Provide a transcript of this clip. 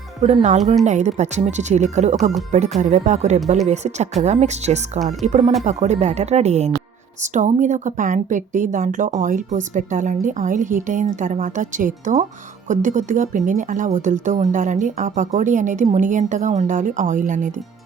ఇప్పుడు 4 నుండి 5 పచ్చిమిర్చి చీలికలు, ఒక గుప్పెడు కరివేపాకు రెబ్బలు వేసి చక్కగా మిక్స్ చేసుకోవాలి. ఇప్పుడు మన పకోడీ బ్యాటర్ రెడీ అయింది. స్టవ్ మీద ఒక ప్యాన్ పెట్టి దాంట్లో ఆయిల్ పోసి పెట్టాలండి. ఆయిల్ హీట్ అయిన తర్వాత చేత్తో కొద్ది కొద్దిగా పిండిని అలా వదులుతూ ఉండాలండి. ఆ పకోడీ అనేది మునిగేంతగా ఉండాలి ఆయిల్ అనేది.